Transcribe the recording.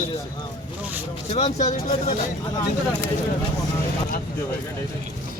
Shivansh.